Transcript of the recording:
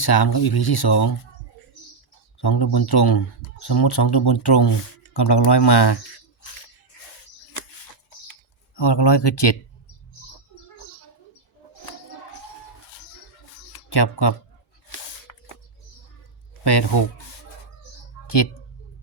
3กับ EP ที่2 2ตัวบนตรง สมมติ2ตัวบนตรงกับหลักร้อยมา เอาหลักร้อยคือ7จับกับ8 6 7